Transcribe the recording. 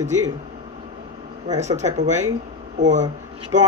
Do, right? Some type of way, or